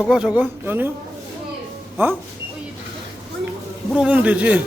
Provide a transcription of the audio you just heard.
저거 연유? 어? 물어보면 되지.